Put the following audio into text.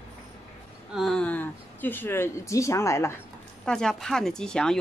就是吉祥来了，大家盼的吉祥。